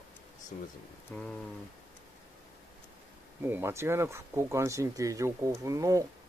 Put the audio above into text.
スムーズに。もう間違いなく副交感神経異常興奮の。